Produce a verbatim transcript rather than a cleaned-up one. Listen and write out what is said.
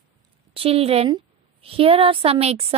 Children, here are some examples.